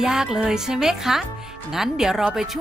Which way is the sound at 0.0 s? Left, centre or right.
Centre.